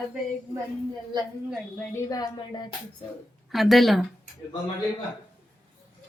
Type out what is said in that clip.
ಬೇಗ ಬಂದೆಲ್ಲ ಗಡ್ಬಡಿ ಬಾ ಮಾಡತ್ತಿತ್ತು. ಅದಲ್ಲ. ಬಂದ್ ಮಾಡ್ಲಿ.